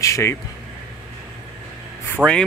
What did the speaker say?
Shape. Frame.